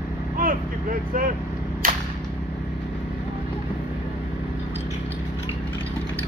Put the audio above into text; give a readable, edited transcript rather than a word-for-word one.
Auf die Plätze!